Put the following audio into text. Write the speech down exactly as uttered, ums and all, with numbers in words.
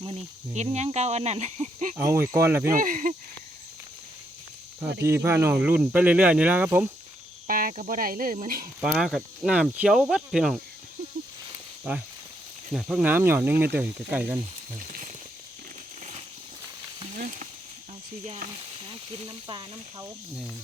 มื้อนี้เห็นหยังเก่าอันนั้น เอาไว้ก่อนละพี่น้อง พาพี่พาน้องรุ่นไปเรื่อยๆนี่แหละครับผม ปลาก็บ่ได้เลยมื้อนี้ ปลากับน้ำเขียววัดพี่น้อง ไป เนี่ยพักน้ำหยอดหนึงไม่เตยใกล้ๆกัน เอาสุยางหากินน้ำปลาน้ำเขา นี่